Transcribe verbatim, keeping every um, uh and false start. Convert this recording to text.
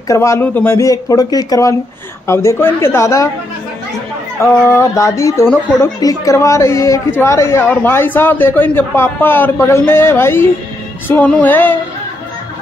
करवा लूँ, तो मैं भी एक फ़ोटो क्लिक करवा लूँ। अब देखो इनके दादा और दादी दोनों फोटो क्लिक करवा रही है, खिंचवा रही है। और भाई साहब देखो इनके पापा और बगल में भाई सोनू है।